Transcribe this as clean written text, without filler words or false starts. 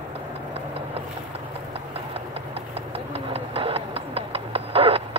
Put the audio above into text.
Everyone was.